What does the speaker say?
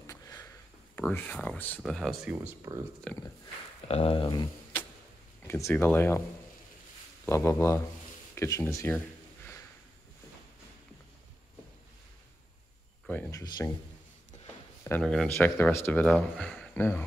Birth house, the house he was birthed in. You can see the layout, blah, blah, blah. Kitchen is here. Quite interesting. And we're gonna check the rest of it out now.